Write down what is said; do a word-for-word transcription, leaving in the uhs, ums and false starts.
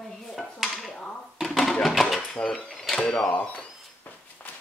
I hit, so I take it off. Yeah, you gotta shut it, it off.